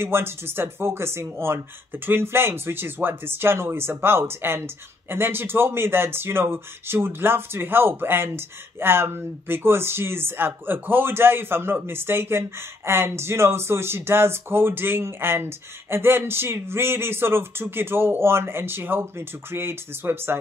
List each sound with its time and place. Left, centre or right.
0.0 s speech: right